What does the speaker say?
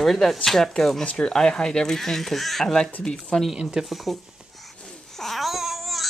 Where did that strap go, Mr. I hide everything because I like to be funny and difficult?